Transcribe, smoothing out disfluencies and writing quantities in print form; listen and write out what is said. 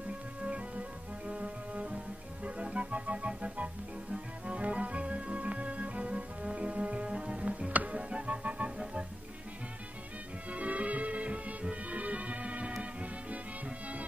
(no speech)